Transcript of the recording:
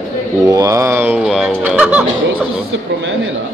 Wow. Dosta su se promenila.